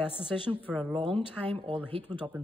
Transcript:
Best decision for a long time. All the heat went up in.